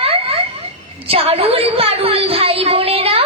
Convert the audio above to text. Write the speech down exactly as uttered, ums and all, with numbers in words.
জারুল পারুল ভাই বোনেরা।